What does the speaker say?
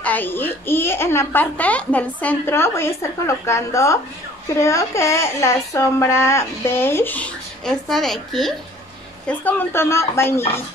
Ahí, y en la parte del centro voy a estar colocando, creo que la sombra beige, esta de aquí, que es como un tono vainillita.